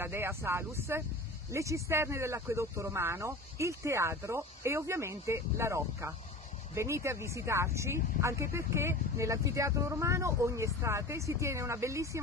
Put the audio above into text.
Dea Salus, le cisterne dell'acquedotto romano, il teatro e ovviamente la rocca. Venite a visitarci anche perché nell'anfiteatro romano ogni estate si tiene una bellissima